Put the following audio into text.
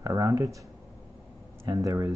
around it, and there is